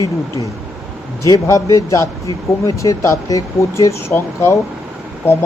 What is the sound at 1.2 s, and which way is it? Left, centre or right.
Speech, left.